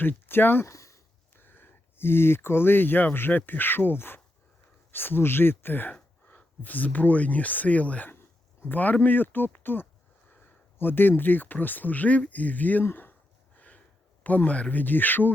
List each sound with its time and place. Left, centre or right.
0.0 s speech: left
0.7 s a sound: left
1.4 s speech: left
10.4 s a sound: left
11.2 s speech: left
13.6 s sniff: left
14.3 s speech: left